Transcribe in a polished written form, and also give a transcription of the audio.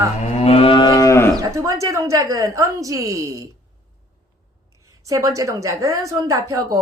네. 자, 두 번째 동작은 엄지. 세 번째 동작은 손 다 펴고.